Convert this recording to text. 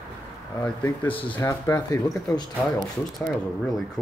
I think this is half bath. Hey, look at those tiles. Those tiles are really cool.